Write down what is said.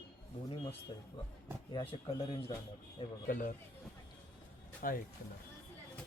दोन्ही मस्त आहेत बघा. हे असे कलर रेंज राहणार. हे बघा कलर, हा एक कलर.